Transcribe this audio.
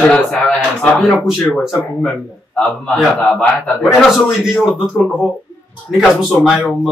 Aabe inaan kuu sheego waay, saan kugu maaminaya. Aaba maaha hataa, aabaa xitaa. Waa inaan soo weydiiyo horta dadkan dhaho ninkaas ma soonaay oo.